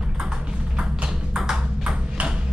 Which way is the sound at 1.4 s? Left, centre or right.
Centre.